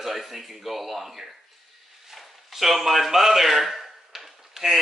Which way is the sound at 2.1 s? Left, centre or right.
Centre.